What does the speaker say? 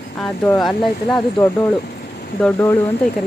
ಅಲ್ಲ ಐತಲ್ಲ, ಅದು ದೊಡ್ಡೋಳು ದೊಡ್ಡೋಳು ಅಂತ.